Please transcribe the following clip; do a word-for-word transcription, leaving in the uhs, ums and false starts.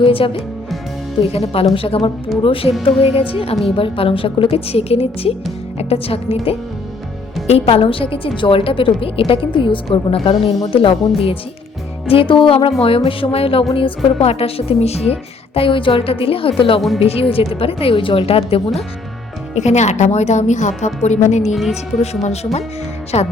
হয়ে যাবে। তো এখানে পালং শাক আমার পুরো সেদ্ধ হয়ে গেছে। আমি এবার পালং শাকগুলোকে ছেঁকে নিচ্ছি একটা ছাঁকনিতে। এই পালং শাকের যে জলটা বেরোবে এটা কিন্তু ইউজ করবো না, কারণ এর মধ্যে লবণ দিয়েছি। যেহেতু আমরা ময়মের সময় লবণ ইউজ করবো আটার সাথে মিশিয়ে, তাই ওই জলটা দিলে হয়তো লবণ বেশি হয়ে যেতে পারে, তাই ওই জলটা আর দেবো না। এখানে আটা ময়দা আমি হাফ হাফ পরিমাণে নিয়ে নিয়েছি, পুরো সমান সমান। স্বাদ।